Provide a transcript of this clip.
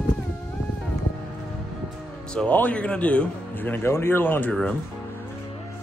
So all you're gonna do is you're gonna go into your laundry room.